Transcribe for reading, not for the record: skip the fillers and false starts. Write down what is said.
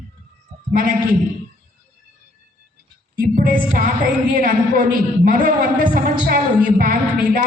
మనకి ఇప్పుడే స్టార్ట్ అయింది అని అనుకొని మరో 100 సంవత్సరాలు ఈ బ్యాంక్ని ఇలా.